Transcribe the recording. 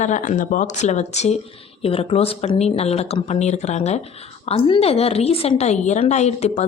அந்த பாக்ஸில் வச்சு இவரை க்ளோஸ் பண்ணி நல்லடக்கம் பண்ணியிருக்கிறாங்க. அந்த இதை ரீசெண்டாக 2010.